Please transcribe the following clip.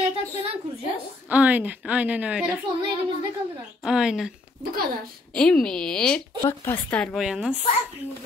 Yatak falan kuracağız. Aynen, aynen öyle. Telefonla elimizde kalır abi. Aynen. Bu kadar. Emir. Bak pastel boyanız.